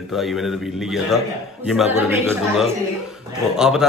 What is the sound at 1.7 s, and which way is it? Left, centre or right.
A man's voice, centre.